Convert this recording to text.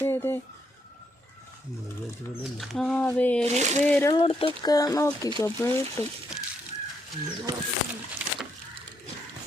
അതെ. ആ വേരുള്ളിടത്തൊക്കെ നോക്കിക്കോ, അപ്പോൾ കിട്ടും.